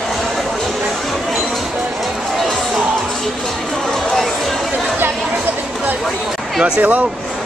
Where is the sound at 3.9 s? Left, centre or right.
Centre.